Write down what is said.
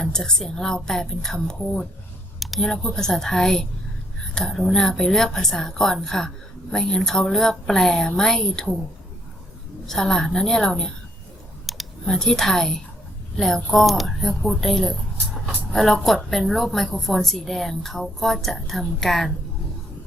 จากเสียงเราแปลเป็นคำพูด นี่เราพูดภาษาไทย กรุณาไปเลือกภาษาก่อนค่ะ ไม่งั้นเขาเลือกแปลไม่ถูก ฉลาดนะเนี่ยเราเนี่ย มาที่ไทย แล้วก็เลือกพูดได้เลย แล้วเรากดเป็นรูปไมโครโฟนสีแดงเขาก็จะทำการ